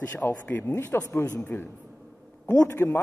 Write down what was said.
Aufgeben, nicht aus bösem Willen. Gut gemeint.